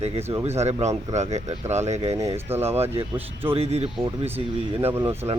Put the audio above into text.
گئے سی، اوہ وی سارے برآمد کرا لئے گئے نیں۔ اس توں علاوہ جے کجھ چوری دی رپورٹ وی سی وی ایہناں ولوں سلنڈر۔